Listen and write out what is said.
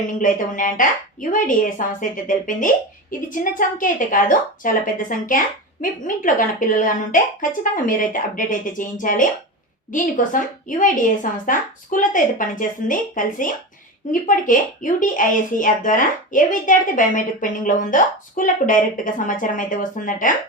పెండింగ్లో అయితే ఉన్నాయంట. యుఐడిఏ సంస్థ అయితే తెలిపింది. ఇది చిన్న సంఖ్య అయితే కాదు, చాలా పెద్ద సంఖ్య. మీ ఇంట్లో కానీ పిల్లలు కానీ ఉంటే ఖచ్చితంగా మీరైతే అప్డేట్ అయితే చేయించాలి. దీనికోసం యుఐడిఏ సంస్థ స్కూళ్ళతో అయితే పనిచేస్తుంది కలిసి. ఇప్పటికే UDISE app ద్వారా ఏ విద్యార్థి బయోమెట్రిక్ పెండింగ్లో ఉందో స్కూళ్ళకు డైరెక్ట్గా సమాచారం అయితే వస్తుందట.